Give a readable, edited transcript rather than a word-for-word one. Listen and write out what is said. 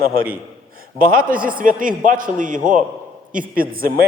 На горі. Багато зі святих бачили його і в підземеллі.